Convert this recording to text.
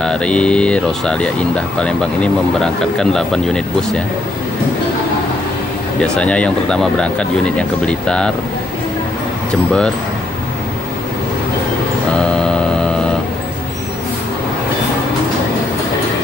Hari Rosalia Indah Palembang ini memberangkatkan 8 unit bus ya. Biasanya yang pertama berangkat unit yang ke Blitar, Jember,